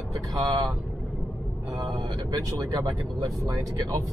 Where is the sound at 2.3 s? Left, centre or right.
Right.